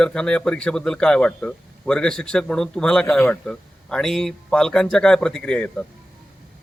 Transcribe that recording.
विद्यार्थ्यांना या परीक्षेबद्दल काय वाटतं, वर्ग शिक्षक म्हणून तुम्हाला काय वाटतं आणि पालकांच्या काय प्रतिक्रिया येतात?